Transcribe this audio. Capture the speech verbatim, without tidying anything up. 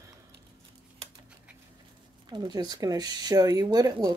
I'm just gonna show you what it looks